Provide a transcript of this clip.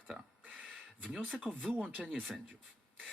Wniosek o wyłączenie sędziów.